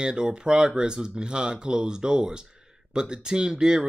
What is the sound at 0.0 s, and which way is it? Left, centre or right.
Speech, centre.